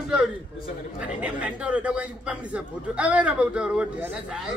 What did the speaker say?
Taurira. Nditaura da kupamisa bhoto. Avairamba kutaura wodhi. Anati.